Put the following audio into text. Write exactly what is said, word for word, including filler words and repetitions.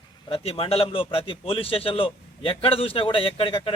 ప్రతి మండలంలో, ప్రతి పోలీస్ స్టేషన్లో ఎక్కడ చూసినా కూడా ఎక్కడికక్కడ.